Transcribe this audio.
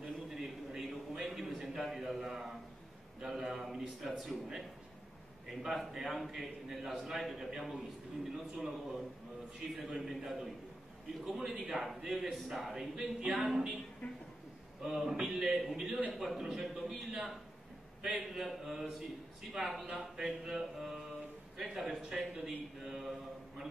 Contenuti nei documenti presentati dall'amministrazione e in parte anche nella slide che abbiamo visto, quindi non sono cifre che ho inventato io. Il Comune di Gadi deve versare in 20 anni 1.400.000 si parla per 30% di manutenzione.